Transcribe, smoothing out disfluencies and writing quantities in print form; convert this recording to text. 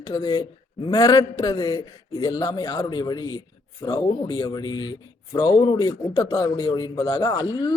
மிரட்டுறது, இது எல்லாமே யாருடைய வழி? ஃபிரௌனுடைய வழி, ஃபிரௌனுடைய கூட்டத்தாருடைய வழி என்பதாக.